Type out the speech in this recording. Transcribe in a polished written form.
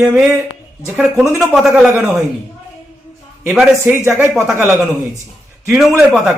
যেখানে কোনোদিনও পতাকা লাগানো হয়নি, এবারে সেই জায়গায় পতাকা লাগানো হয়েছে, তৃণমূলের পতাকা।